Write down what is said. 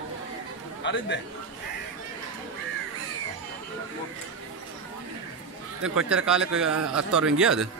හරිද? දැන් කොච්චර කාලයක අත්වාරුවෙන් ගියාද?